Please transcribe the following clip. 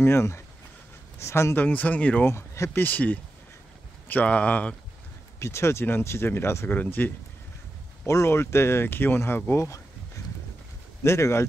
면 산등성이로 햇빛이 쫙 비춰지는 지점이라서 그런지 올라올 때 기온하고 내려갈